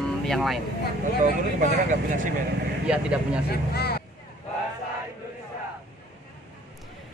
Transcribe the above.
yang lain. Atau kebanyakan nggak punya SIM ya? Iya, tidak punya SIM.